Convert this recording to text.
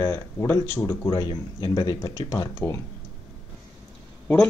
உடல் சூடு குறையும் என்பதை பற்றி பார்ப்போம். உடல்